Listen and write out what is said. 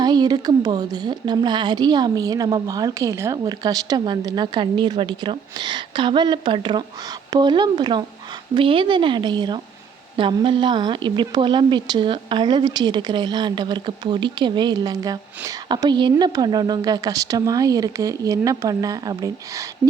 இருக்கும்போது நம்மளை அறியாமையே நம்ம வாழ்க்கையில் ஒரு கஷ்டம் வந்துன்னா கண்ணீர் வடிக்கிறோம், கவலைப்படுறோம், புலம்புறோம், வேதனை அடைகிறோம். நம்மெல்லாம் இப்படி புலம்பிட்டு அழுதுட்டு இருக்கிறதெல்லாம் ஆண்டவருக்கு பிடிக்கவே இல்லைங்க. அப்போ என்ன பண்ணணுங்க? கஷ்டமாக இருக்குது, என்ன பண்ண அப்படின்னு.